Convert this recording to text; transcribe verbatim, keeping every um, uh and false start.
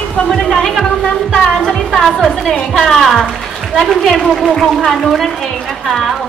ปรบมือดังๆให้กับน้องน้ำตาลชลิตาส่วนเสน่ห์ค่ะ และคุณเคนภูมิภูมิพงษ์พานุนั่นเองนะคะ